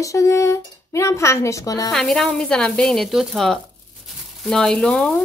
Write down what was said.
شده، می‌رم پهنش کنم. خمیرمو می‌زنم بین دو تا نایلون.